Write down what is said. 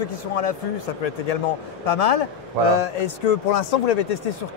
Ceux qui sont à l'affût, ça peut être également pas mal. Voilà. Est-ce que pour l'instant, vous l'avez testé sur